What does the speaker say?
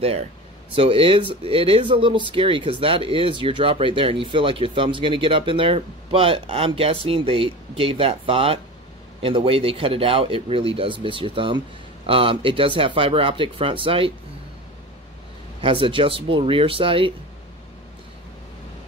There. So it is a little scary because that is your drop right there, and you feel like your thumb's going to get up in there, but I'm guessing they gave that thought, and the way they cut it out, it really does miss your thumb. It does have fiber optic front sight, has adjustable rear sight.